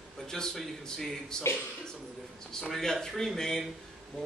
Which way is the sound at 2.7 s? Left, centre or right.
Centre.